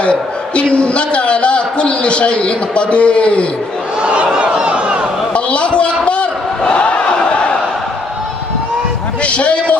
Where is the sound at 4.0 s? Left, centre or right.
Right.